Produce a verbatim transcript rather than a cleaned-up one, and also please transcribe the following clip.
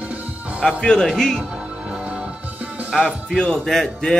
I feel the heat. I feel that dead.